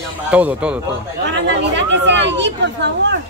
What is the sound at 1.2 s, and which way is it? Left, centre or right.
Speech, right.